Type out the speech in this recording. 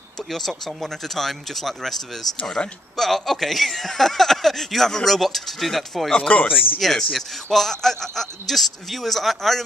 Put your socks on one at a time, just like the rest of us. No, I don't. Well, okay. You have a robot to do that for you. Of course. Yes. Well, just viewers, I